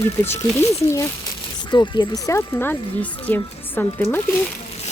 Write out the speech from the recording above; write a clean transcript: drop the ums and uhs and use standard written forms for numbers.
Квіточки різні, 150 на 200 сантиметрів.